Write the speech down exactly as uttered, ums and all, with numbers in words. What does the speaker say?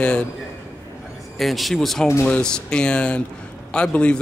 And she was homeless, and I believe.